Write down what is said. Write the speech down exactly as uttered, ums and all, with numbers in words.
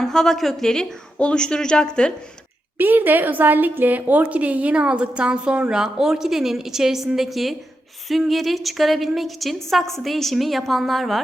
Hava kökleri oluşturacaktır. Bir de özellikle orkideyi yeni aldıktan sonra orkidenin içerisindeki süngeri çıkarabilmek için saksı değişimi yapanlar var.